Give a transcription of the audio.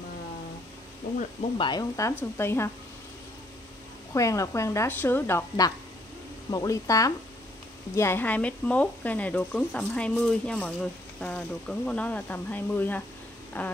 47 48 cm ha. Khoen là khoen đá sứ đọt đặc 1 ly 8, dài 2,1 m. Cây này độ cứng tầm 20 nha mọi người. Độ cứng của nó là tầm 20 ha.